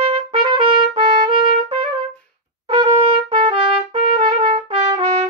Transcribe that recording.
(no speech)